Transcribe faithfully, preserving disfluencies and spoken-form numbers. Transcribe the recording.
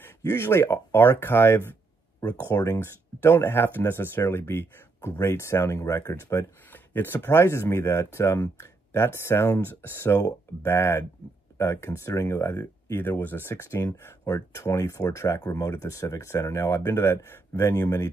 Usually archive recordings don't have to necessarily be great sounding records, but it surprises me that um, that sounds so bad, uh, considering it either was a sixteen or twenty-four track remote at the Civic Center. Now, I've been to that venue many